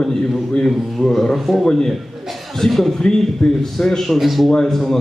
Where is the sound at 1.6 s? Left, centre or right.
Centre.